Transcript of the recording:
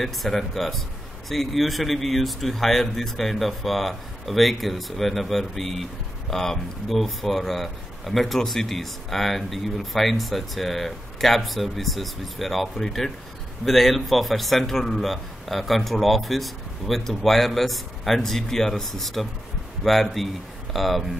Sedan cars. See, usually we used to hire these kind of vehicles whenever we go for metro cities, and you will find such cab services which were operated with the help of a central control office with wireless and GPRS system, where the